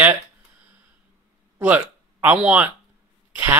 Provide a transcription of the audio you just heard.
Look, I want